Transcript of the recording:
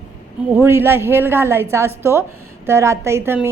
होळीला हेल घालायचा असतो. तर आता इथं मी.